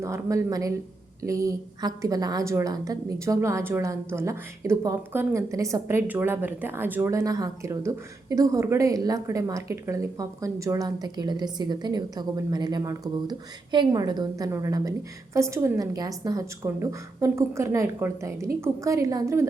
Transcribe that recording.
Normal ಮನೇಲಿ ಹಾಕ್ತೀವಲ್ಲ ಆ ಜೋಳ ಅಂತ, ನಿಜವಾಗ್ಲೂ ಆ ಜೋಳ ಅಂತೂ ಅಲ್ಲ, ಇದು ಪಾಪ್ಕಾರ್ನ್ಗಂತಲೇ ಸಪ್ರೇಟ್ ಜೋಳ ಬರುತ್ತೆ, ಆ ಜೋಳನ ಹಾಕಿರೋದು. ಇದು ಹೊರಗಡೆ ಎಲ್ಲ ಕಡೆ ಮಾರ್ಕೆಟ್ಗಳಲ್ಲಿ ಪಾಪ್ಕಾರ್ನ್ ಜೋಳ ಅಂತ ಕೇಳಿದ್ರೆ ಸಿಗುತ್ತೆ. ನೀವು ತಗೊಬಂದು ಮನೆಯಲ್ಲೇ ಮಾಡ್ಕೋಬಹುದು. ಹೇಗೆ ಮಾಡೋದು ಅಂತ ನೋಡೋಣ ಬನ್ನಿ. ಫಸ್ಟು ಒಂದು ನಾನು ಗ್ಯಾಸ್ನ ಹಚ್ಕೊಂಡು ಒಂದು ಕುಕ್ಕರ್ನ ಇಟ್ಕೊಳ್ತಾ ಇದ್ದೀನಿ. ಕುಕ್ಕರ್ ಇಲ್ಲ ಅಂದರೆ ಒಂದು